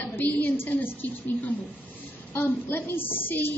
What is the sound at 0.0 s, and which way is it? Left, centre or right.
A woman's voice, left.